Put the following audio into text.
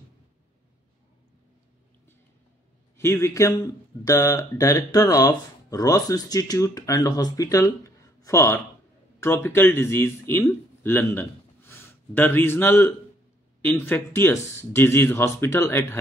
He became the director of Ross Institute and Hospital for Tropical Disease in London, the regional infectious disease hospital at